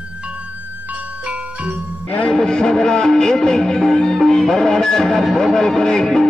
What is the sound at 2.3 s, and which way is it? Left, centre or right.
Music, centre.